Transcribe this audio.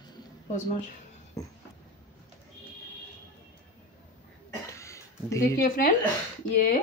देखिए फ्रेंड, ये।